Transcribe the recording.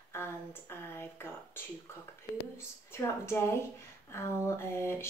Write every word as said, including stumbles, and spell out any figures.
And I've got two cockapoos. Throughout the day, I'll uh,